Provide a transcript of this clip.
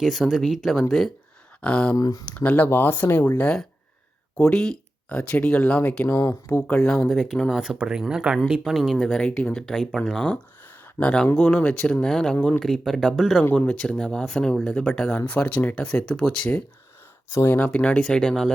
Case வந்து வீட்டில் வந்து நல்ல வாசனை உள்ள கொடி செடிகள்லாம் வைக்கணும், பூக்கள்லாம் வந்து வைக்கணும்னு ஆசைப்பட்றீங்கன்னா கண்டிப்பாக நீங்கள் இந்த வெரைட்டி வந்து ட்ரை பண்ணலாம். நான் ரங்கூனும் வச்சுருந்தேன். Rangoon creeper, double Rangoon வச்சுருந்தேன், வாசனை உள்ளது. பட் அது அன்ஃபார்ச்சுனேட்டாக செத்து போச்சு. ஸோ ஏன்னா பின்னாடி சைடு என்னால்.